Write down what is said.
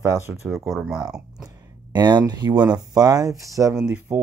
Faster to the quarter mile. And he went a 5.74.